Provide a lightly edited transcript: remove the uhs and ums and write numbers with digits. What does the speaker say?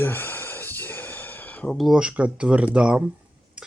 Обложка тверда.